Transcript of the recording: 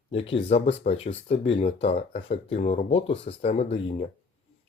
які забезпечують стабільну та ефективну роботу системи доїння.